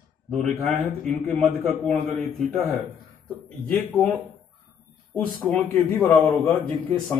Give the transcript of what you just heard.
दो रेखाएं हैं तो इनके मध्य का कोण अगर ये थीटा है तो ये कोण उस कोण के भी बराबर होगा जिनके।